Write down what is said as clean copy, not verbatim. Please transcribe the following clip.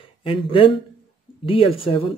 And then DL7